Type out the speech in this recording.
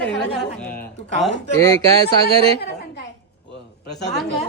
ए, काय सांगा रे? प्रसाद.